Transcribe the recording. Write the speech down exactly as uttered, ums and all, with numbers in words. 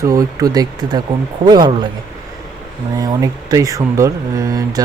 তো একটু দেখতে থাকুন, খুবই ভালো লাগে, মানে অনেকটাই সুন্দর।